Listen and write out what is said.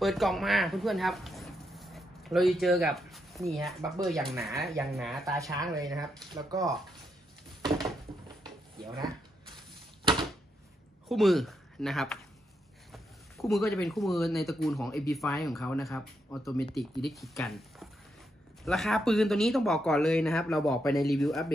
เปิดกล่องมาเพื่อนๆครับ เราจะเจอกับนี่ฮะ bubble อย่างหนาอย่างหนาตาช้างเลยนะครับ แล้วก็ เดี๋ยวนะ คู่มือนะครับ คู่มือก็จะเป็นคู่มือในตระกูลของ MP5 ของเขานะครับ Automatic Electric Gun ราคาปืนตัวนี้ต้องบอกก่อนเลยนะครับ เราบอกไปในรีวิวอัปเดต